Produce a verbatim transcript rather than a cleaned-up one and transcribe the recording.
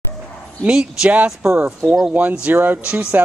Meet Jasper, four one zero two seven.